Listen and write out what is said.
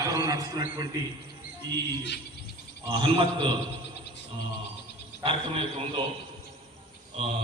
నడుస్తున్నటువంటి ఈ హనుమత్ కార్యక్రమం ఏదైతే ఉందో.